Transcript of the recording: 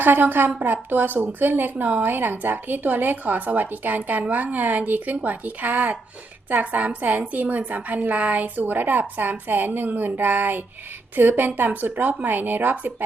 คาทองคำปรับตัวสูงขึ้นเล็กน้อย หลังจากที่ตัวเลขขอสวัสดิการการว่างงานดีขึ้นกว่าที่คาด จาก 343,000 ราย สู่ระดับ 310,000 ราย ถือเป็นต่ำสุดรอบใหม่ในรอบ